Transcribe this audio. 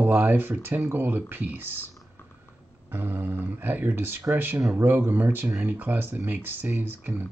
Alive for 10 gold apiece. At your discretion, a rogue, a merchant, or any class that makes saves can